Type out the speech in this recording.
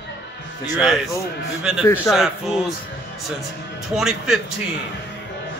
Erased. We've been to Fisheye Fools since 2015.